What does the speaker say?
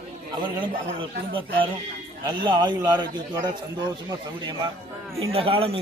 அவர்களும் அவர்கள் குடும்பத்தாரும் நல்ல ஆயுள் ஆரோக்கியத்தோட சந்தோஷமா சௌகரியமா நீண்ட காலம்.